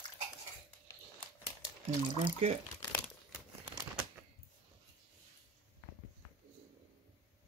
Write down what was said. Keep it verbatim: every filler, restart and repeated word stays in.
In the bucket.